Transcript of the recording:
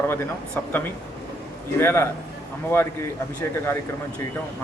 పర్వదినం సప్తమి. ఈవేళ అమ్మవారికి అభిషేక కార్యక్రమం చేయటం.